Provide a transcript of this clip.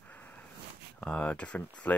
Different flavors.